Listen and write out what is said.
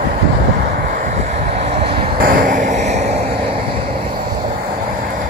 (no speech)